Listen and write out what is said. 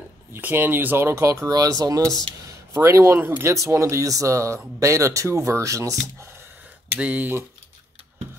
You can use autococker eyes on this. For anyone who gets one of these Beta 2 versions, the